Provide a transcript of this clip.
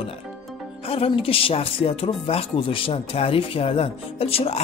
هنر. حرفم اینه که شخصیت رو وقت گذاشتن، تعریف کردن، ولی چرا؟